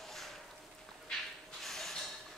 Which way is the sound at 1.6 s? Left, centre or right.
Centre.